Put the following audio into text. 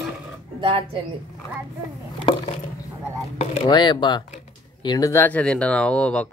దాచండి. ఓయ్ అబ్బా, ఎండు దాచ తింటున్నావు.